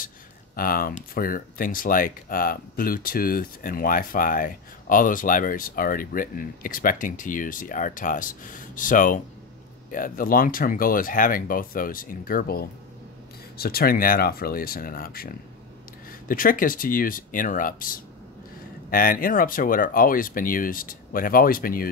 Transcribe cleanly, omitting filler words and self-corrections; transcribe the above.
For things like Bluetooth and Wi-Fi, all those libraries already written, expecting to use the RTOS. So the long-term goal is having both those in Grbl. So turning that off really isn't an option. The trick is to use interrupts. And interrupts are what have always been used.